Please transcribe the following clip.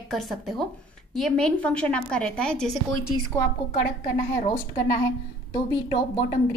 कर सकते हो। ये मेन फंक्शन आपका रहता है। जैसे कोई चीज़ को आपको कड़क करना है, रोस्ट करना है, तो भी टॉप बॉटम।